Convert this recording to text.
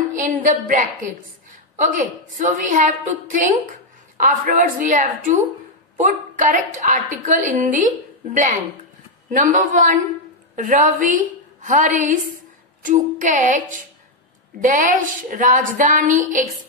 In the brackets. Okay, so we have to think. Afterwards we have to put correct article in the blank. Number 1, Ravi hurries to catch dash Rajdhani Express.